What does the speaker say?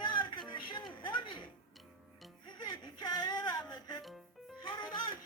Arkadaşım Bonnie. Size hikayeler anlatıp sorular.